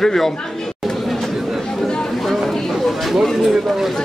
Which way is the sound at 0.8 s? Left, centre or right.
Centre.